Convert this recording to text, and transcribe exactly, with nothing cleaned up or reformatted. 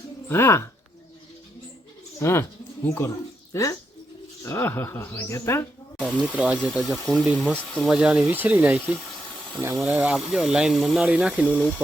હા હા, હું કરું હે? હા હા હા, જતા. તો મિત્રો, આજે તો જો કુંડી મસ્ત મજાની વિછરી નાખી અને અમારે આ જો લાઈન મંડાળી નાખીને ઓલો ઉપર.